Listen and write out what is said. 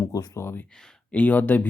মুখস্থ হবে। এই অধ্যায়।